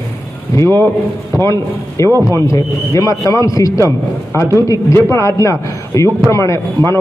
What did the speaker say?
Vivo phone એવો phone છે જેમાં તમામ સિસ્ટમ આધુનિક, જે પણ આજના યુગ પ્રમાણે માનવ.